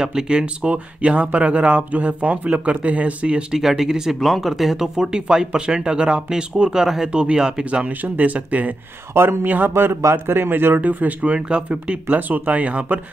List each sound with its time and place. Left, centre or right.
0.0 s speech: centre
3.5 s speech: centre
7.1 s speech: centre
8.0 s speech: right
9.1 s speech: right